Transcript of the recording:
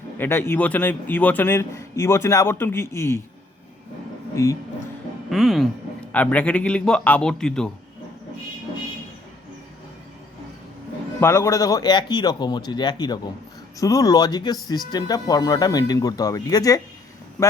এটা ই বচনে আবর্তন কি ই, ই। আর ব্র্যাকেটে কি লিখবো? আবর্তিত। ভালো করে দেখো, একই রকম হচ্ছে যে একই রকম, শুধু লজিকের সিস্টেমটা, ফর্মুলাটা মেনটেন করতে হবে, ঠিক আছে?